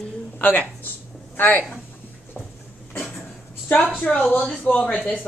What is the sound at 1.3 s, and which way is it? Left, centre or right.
Speech, left.